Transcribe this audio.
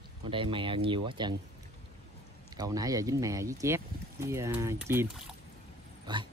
Ở đây mè nhiều quá chừng. Cầu nãy giờ dính mè với chép với chim. Rồi.